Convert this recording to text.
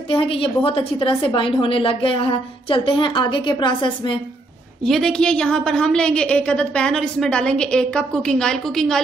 देखते हैं कि ये बहुत अच्छी तरह से बाइंड होने लग गया है। चलते हैं आगे के प्रोसेस में। ये देखिए, यहाँ पर हम लेंगे एक अदद पैन और इसमें डालेंगे 1 cup cooking oil. Cooking oil.